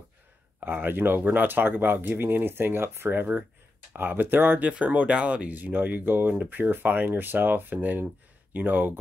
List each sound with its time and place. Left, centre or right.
0.7 s speech: right
4.6 s speech: right